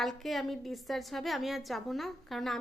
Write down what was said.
কালকে আমি ডিসচার্জ হবে, আমি আর যাব না, কারণ।